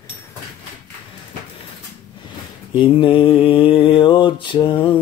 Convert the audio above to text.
הנה עוד שם.